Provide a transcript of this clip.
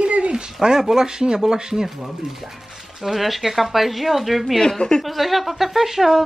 Né, gente? Ah, é a bolachinha, a bolachinha. Vou abrir já. Eu já acho que é capaz de eu dormir. Você já tá até fechando.